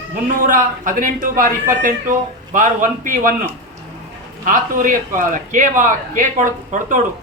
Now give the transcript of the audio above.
318/28/1P1 Haturi K Kolthodu.